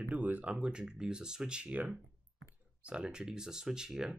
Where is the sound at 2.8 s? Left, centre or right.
Right.